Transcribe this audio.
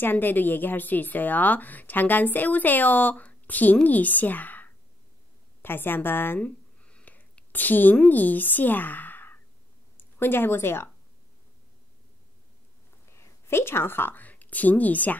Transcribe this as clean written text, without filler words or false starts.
한테도 얘기할 수 있어요. 잠깐 세우세요. 停一下. 다시 한번. 停一下. 혼자 해보세요. 非常好。停一下。